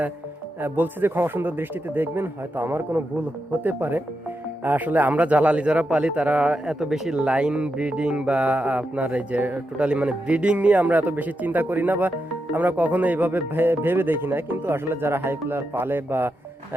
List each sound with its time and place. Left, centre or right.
0.6 s speech: right
3.5 s speech: right
6.7 s speech: centre; by 16.3 s right